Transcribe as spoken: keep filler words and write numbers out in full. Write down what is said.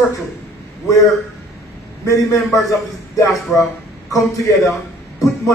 Circle where many members of the diaspora come together, put money.